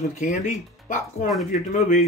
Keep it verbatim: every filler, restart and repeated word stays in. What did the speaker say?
With candy, popcorn if you're at the movies.